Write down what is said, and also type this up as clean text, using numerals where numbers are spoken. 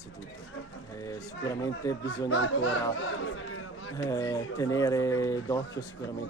Innanzitutto. Sicuramente bisogna ancora tenere d'occhio sicuramente.